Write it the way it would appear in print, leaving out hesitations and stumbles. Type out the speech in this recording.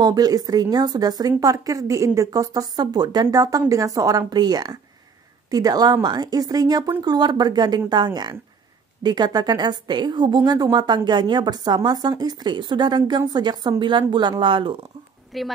Mobil istrinya sudah sering parkir di indekos tersebut dan datang dengan seorang pria. Tidak lama, istrinya pun keluar bergandeng tangan. Dikatakan ST, hubungan rumah tangganya bersama sang istri sudah renggang sejak 9 bulan lalu. Terima.